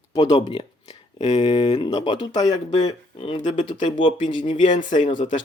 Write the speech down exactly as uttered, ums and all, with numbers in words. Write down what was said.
Podobnie. Yy, No bo tutaj jakby, gdyby tutaj było pięć dni więcej, no to też.